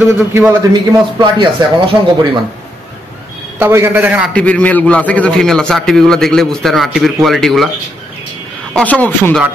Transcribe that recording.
কিছু কি বলা আছে, মিকি মাউস প্লাটি আছে এখন অসংখ্য পরিমাণ। তারপর এখানটায় দেখেন আরটিভির মেলগুলো আছে, কিছু ফিমেল আছে। আরটিভি গুলো দেখলে বুঝতে পারবেন আরটিভির কোয়ালিটিগুলো অসম্ভব সুন্দর।